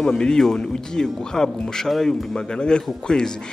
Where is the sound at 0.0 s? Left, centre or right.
Centre.